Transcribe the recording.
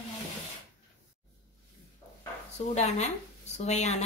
சூடான சுவையான.